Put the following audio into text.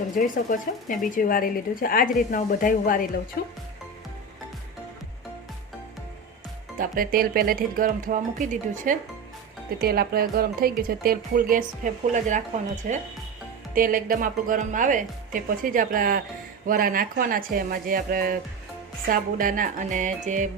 તમે જોઈ શકો છો, મેં બીજું વારી લીધું છે. આ જ રીતના હું બધાય વારી લઉં છું. તો આપણે તેલ પહેલેથી જ ગરમ થવા મૂકી દીધું છે. તો તેલ આપણે ગરમ થઈ ગયું છે. તેલ ફૂલ ગેસ ફૂલ જ રાખવાનો છે. તેલ એકદમ આપણું ગરમ આવે તે પછી જ આપણા વરા નાખવાના છે. એમાં જે આપણે સાબુદાના અને જે